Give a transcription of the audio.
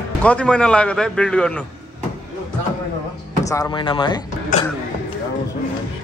कति महिना लाग्यो त बिल्ड गर्नु? 4 महिनामा है।